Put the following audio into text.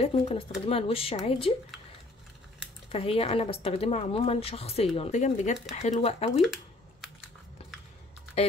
ممكن استخدمها الوش عادي، فهي أنا بستخدمها عموما شخصيا بجد حلوة قوي.